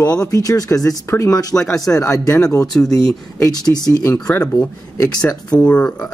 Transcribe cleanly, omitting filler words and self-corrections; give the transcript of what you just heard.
All the features, because it's pretty much, like I said, identical to the HTC Incredible, except for